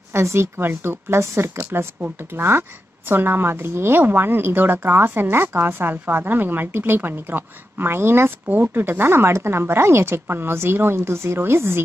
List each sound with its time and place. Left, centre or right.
0.1 s a woman's voice: right